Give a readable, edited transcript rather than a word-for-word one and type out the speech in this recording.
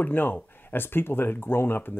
Would know as people that had grown up in